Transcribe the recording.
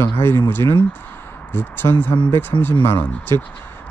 하이리무진은 6,330만원, 즉